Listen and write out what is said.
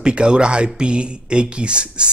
Picaduras IPX.